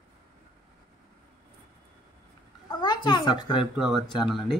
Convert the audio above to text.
Please subscribe to our channel అండి.